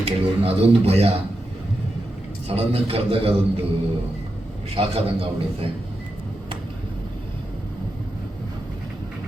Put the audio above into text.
ಕೆಲವ್ರನ್ನ, ಅದೊಂದು ಭಯ. ಸಡನ್ನಾಗಿ ಕರೆದಾಗ ಅದೊಂದು ಶಾಕ್ ಆದಂಗೆ ಆಗ್ಬಿಡುತ್ತೆ.